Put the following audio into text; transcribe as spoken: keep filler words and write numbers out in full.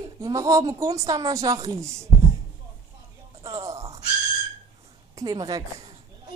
Je mag wel op mijn kont staan, maar zachtjes. Ugh. Klimrek.